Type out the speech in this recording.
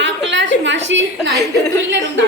Class মাসি নাই তুললে।